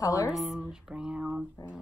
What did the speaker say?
Colors. Orange, brown.